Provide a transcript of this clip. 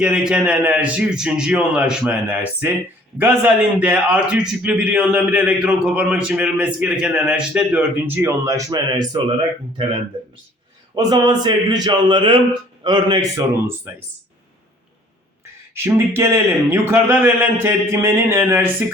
Gereken enerji 3. iyonlaşma enerjisi. Gaz halinde artı 3 yüklü bir iyondan bir elektron koparmak için verilmesi gereken enerji de 4. iyonlaşma enerjisi olarak nitelendirilir. O zaman sevgili canlarım, örnek sorumuzdayız. Şimdi gelelim. Yukarıda verilen tepkimenin enerjisi